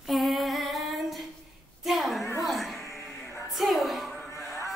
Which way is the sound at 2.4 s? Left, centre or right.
Centre.